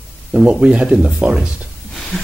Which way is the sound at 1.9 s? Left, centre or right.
Centre.